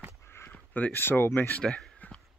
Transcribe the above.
that it's so misty.